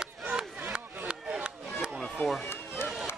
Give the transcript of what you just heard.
104.